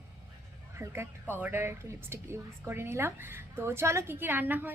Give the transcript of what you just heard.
হালকা একটু পাউডার, একটু লিপস্টিক ইউজ করে নিলাম। তো চলো কি কি রান্না হয়।